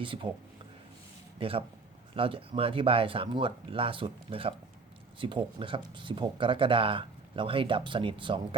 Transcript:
16เนี่ยครับเราจะมาอธิบาย 3 งวดล่าสุดนะครับ 16 นะครับ 16 กรกฎาเราให้ดับสนิท